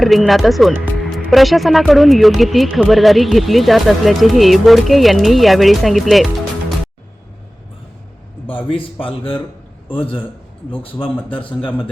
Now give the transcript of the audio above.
रिंगणात असून प्रशासनाकडून योग्य ती खबरदारी घेतली जात असल्याचेही बोडके यांनी यावेळी सांगितले. 22 पालघर अज लोकसभा मतदारसंघामध्ये.